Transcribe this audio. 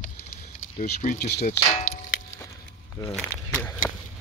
Those creatures that yeah.